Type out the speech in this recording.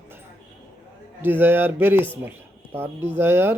Desire very small, Path Desire.